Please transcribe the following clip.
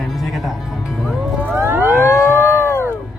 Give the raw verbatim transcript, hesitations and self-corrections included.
ไม่ใช่กระดาษครับคิดว่า